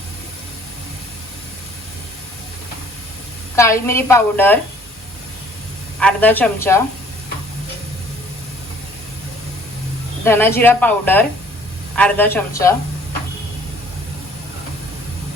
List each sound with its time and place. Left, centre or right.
3.5 s a woman's voice: centre
6.0 s a woman's voice: centre
10.2 s a woman's voice: centre